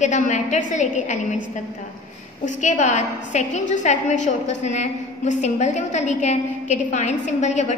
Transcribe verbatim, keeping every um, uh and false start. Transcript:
The matter से लेके elements तक था। उसके बाद सेकंड जो self made short question है, वो सिंबल के मुतालिक है कि डिफाइन सिंबल या।